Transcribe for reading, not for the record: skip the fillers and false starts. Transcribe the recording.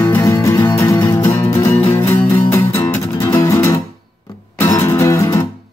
(no speech)